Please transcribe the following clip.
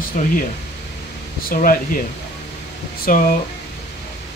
Here. So right here. So.